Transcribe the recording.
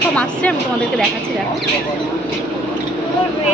সব আসছে, আমি তোমাদেরকে দেখাচ্ছি, দেখো।